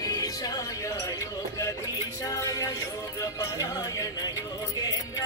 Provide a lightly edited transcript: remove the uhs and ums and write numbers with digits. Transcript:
ఈశాయ యోగధీశాయ యోగపరాయణ Yogendra.